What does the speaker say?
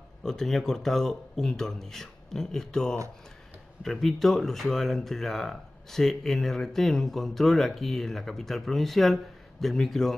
O tenía cortado un tornillo. Esto, repito, lo llevó adelante la CNRT en un control aquí en la capital provincial del micro.